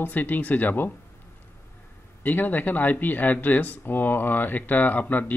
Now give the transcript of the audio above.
সেটিংসে যাব। এখানে দেখেন আইপি অ্যাড্রেস ও একটা আপনার।